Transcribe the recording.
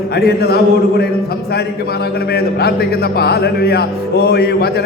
അടിയന്റെ നാവോടുകൂടെ സംസാരിക്കുമാറാകണമേ എന്ന് പ്രാർത്ഥിക്കുന്ന. ഹല്ലേലൂയ. ഓ, ഈ വചന.